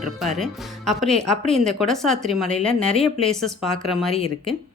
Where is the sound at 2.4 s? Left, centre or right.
Centre.